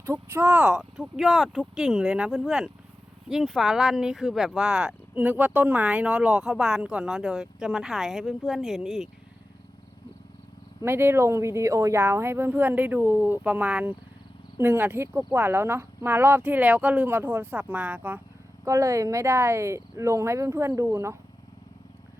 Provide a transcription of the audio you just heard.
ทุกช่อ ทุกยอดทุกกิ่งเลยนะเพื่อนๆ ยิ่งฟ้าลั่นนี่คือแบบว่านึกว่าต้นไม้เนาะรอเข้าบานก่อนเนาะเดี๋ยวจะมาถ่ายให้เพื่อนๆเห็นอีก ไม่ได้ลงวิดีโอยาวให้เพื่อนๆได้ดูประมาณ1 อาทิตย์กว่าๆแล้วเนาะมารอบที่แล้วก็ลืมเอาโทรศัพท์มาก็เลยไม่ได้ลงให้เพื่อนๆดูเนาะ